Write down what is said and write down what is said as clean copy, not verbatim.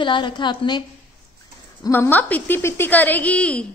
चला रखा है आपने। मम्मा पित्ती पित्ती करेगी।